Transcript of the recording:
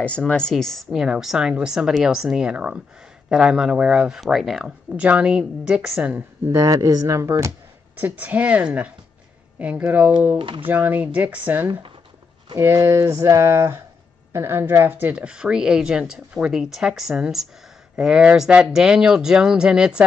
Unless he's, you know, signed with somebody else in the interim that I'm unaware of right now. Johnny Dixon, that is numbered to 10. And good old Johnny Dixon is an undrafted free agent for the Texans. There's that Daniel Jones, and it's